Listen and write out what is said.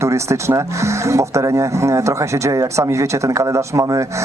Turystyczne, bo w terenie trochę się dzieje. Jak sami wiecie, ten kalendarz mamy.